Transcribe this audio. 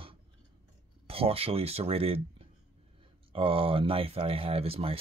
Partially serrated knife that I have is my